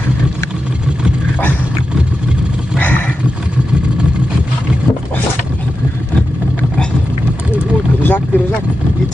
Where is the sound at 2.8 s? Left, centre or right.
Left.